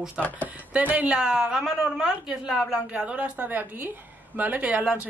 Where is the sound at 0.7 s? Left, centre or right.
Right.